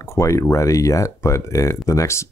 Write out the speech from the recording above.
quite ready yet, but the next